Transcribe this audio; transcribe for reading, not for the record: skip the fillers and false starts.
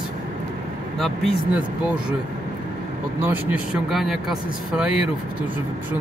Na biznes Boży odnośnie ściągania kasy z frajerów, którzy